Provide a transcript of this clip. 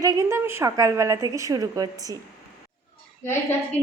এটা কিন্তু আমি সকালবেলা থেকে শুরু করছি। গাইস, আজকে।